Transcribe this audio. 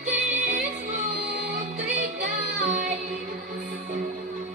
These lonely nights.